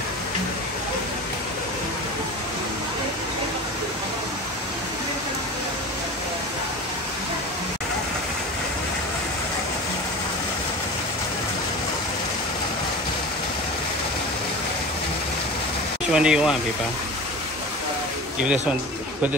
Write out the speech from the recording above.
Which one do you want, Pipa? Give this one, put this.